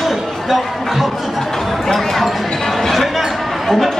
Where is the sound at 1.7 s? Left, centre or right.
Centre.